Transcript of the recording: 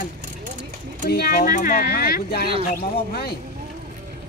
คุณยาย มีของมามอบให้คุณยายเอาของมามอบให้